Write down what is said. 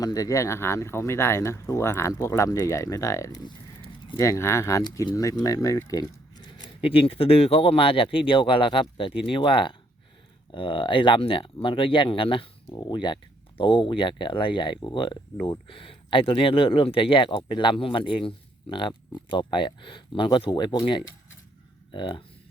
มันจะแย่งอาหารเขาไม่ได้นะสู้อาหารพวกลำใหญ่ๆไม่ได้ แย่งหาอาหารกินไม่เก่ง ที่จริงสะดือเขาก็มาจากที่เดียวกันละครับ แต่ทีนี้ว่า ไอ้ลำเนี่ย มันก็แย่งกันนะโอ้อยากโตกูอยากอะไรใหญ่กูก็ดูด ไอ้ตัวเนี้ยเริ่มจะแยกออกเป็นลำของมันเองนะครับ ต่อไปมันก็ถูกไอ้พวกเนี้ย